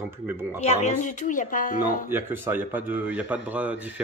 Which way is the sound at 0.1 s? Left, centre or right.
Centre.